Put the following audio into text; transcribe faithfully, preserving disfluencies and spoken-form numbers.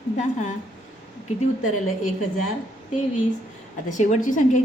दहा. किती उत्तर आलं? एक हजार तेवीस. आता शेवटची संख्या.